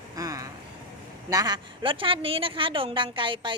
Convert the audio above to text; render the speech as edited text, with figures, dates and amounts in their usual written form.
นะคะรสชาตินี้นะคะโด่งดังไกลไป